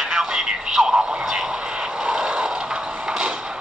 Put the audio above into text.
尽量避免受到攻击。